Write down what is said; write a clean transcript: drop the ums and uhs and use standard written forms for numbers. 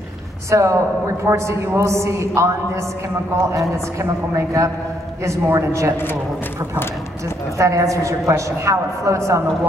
So reports that you will see on this chemical and its chemical makeup is more in a jet fuel proponent. If that answers your question, how it floats on the water.